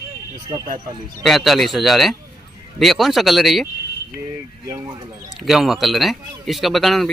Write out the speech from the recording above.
इसका 45 है। 45,000 है। भैया कौन सा कलर है ये? ये गेहूँ कलर है। गेहूँ का कलर है। इसका बताना।